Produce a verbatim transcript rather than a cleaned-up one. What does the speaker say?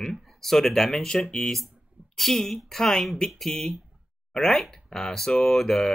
So the dimension is T time big T. All right. Uh, so the